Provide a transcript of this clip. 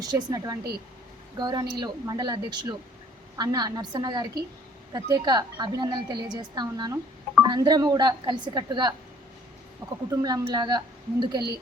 కృషి చేసినటువంటి గౌరవనీయులు మండల అధ్యక్షులు అన్న నర్సన్న గారికి ప్రత్యేక అభినందనలు తెలియజేస్తూ ఉన్నాను. మనందరము కూడా కలిసికట్టుగా ఒక కుటుంబంలాగా ముందుకెళ్ళి.